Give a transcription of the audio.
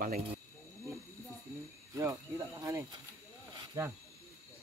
Paling di sini. Yo, kita tahan nih. Dah.